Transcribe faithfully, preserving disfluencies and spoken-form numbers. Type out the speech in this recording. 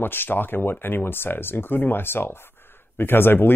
Much stock in what anyone says, including myself, because I believe.